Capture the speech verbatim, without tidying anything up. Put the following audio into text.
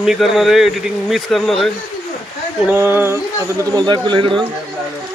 मी करणार आहे, एडिटिंग मीच करणार आहे. पुन्हा आता मी तुम्हाला दाखवलं इकडं.